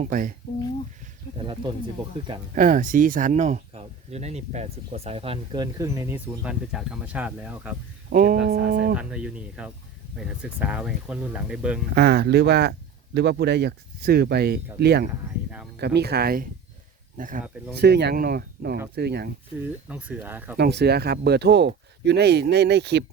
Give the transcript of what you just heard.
ไป โอ้ แต่ละต้นสิบ่คือกัน เออสีสันเนาะ ครับอยู่ในนี่80 กว่าสายพันธุ์เกินครึ่งในนี้สูญพันธุ์ไปจากธรรมชาติแล้วครับ โอ้ เก็บรักษาสายพันธุ์ไว้อยู่นี่ครับไว้ถ้าศึกษาไว้ให้คนรุ่นหลังได้เบิ่ง หรือว่าผู้ใดอยากซื้อไปเลี้ยง ขายนำ ก็มีขายนะครับ เป็นโรง ซื้อหยังเนาะน้อง ครับ ซื้อหยัง คือน้องเสือครับ น้องเสือครับ เบอร์โทรอยู่ในคลิป